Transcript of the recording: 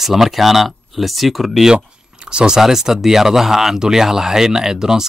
Islamarkaana lasii kordhiyo soo saarista diyaaradaha aan duuliyaha lahayn ee drones.